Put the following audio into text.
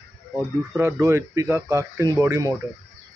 और दूसरा 2 HP का casting body motor.